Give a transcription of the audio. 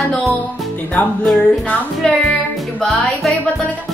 Ano, Tinumbler. Tinumbler, di ba? Iba-iba talaga.